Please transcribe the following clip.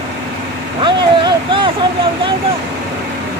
Angka, sampai angka.